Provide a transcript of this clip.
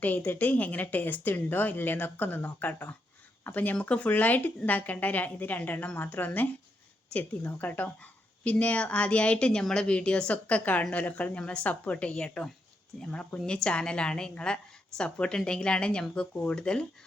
ചെയ്തിട്ട് എങ്ങനെ ടേസ്റ്റ് ഉണ്ടോ ഇല്ലേന്നൊക്കെ ഒന്ന് നോക്കാം കേട്ടോ. അപ്പം നമുക്ക് ഫുള്ളായിട്ട് ഇതാക്കേണ്ട, ഇത് രണ്ടെണ്ണം മാത്രം ഒന്ന് ചെത്തി നോക്കാം കേട്ടോ. പിന്നെ ആദ്യമായിട്ട് നമ്മളെ വീഡിയോസൊക്കെ കാണുന്നവരൊക്കെ നമ്മളെ സപ്പോർട്ട് ചെയ്യുക കേട്ടോ. നമ്മളെ കുഞ്ഞു ചാനലാണ്, നിങ്ങളെ സപ്പോർട്ട് ഉണ്ടെങ്കിലാണ് നമുക്ക് കൂടുതൽ.